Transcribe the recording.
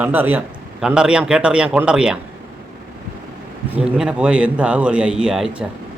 കണ്ടറിയാം. കണ്ടറിയാം, കേട്ടറിയാം, കൊണ്ടറിയാം. ഇങ്ങനെ പോയ എന്താവും അളിയാ ഈ ആഴ്ച?